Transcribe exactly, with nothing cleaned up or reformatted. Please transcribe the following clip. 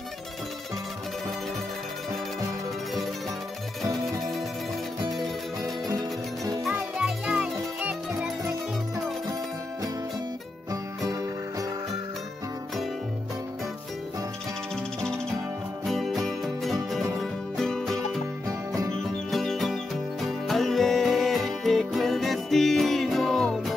Ay, ay, ay, échale el requinto. Al ver que cruel destino.